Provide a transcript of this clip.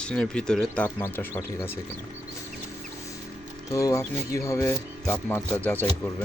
মেশিনের ভিতরে তাপমাত্রা সঠিক আছে কিনা। তো আপনি কিভাবে তাপমাত্রা যাচাই করবেন?